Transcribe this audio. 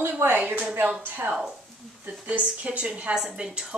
Only way you're going to be able to tell that this kitchen hasn't been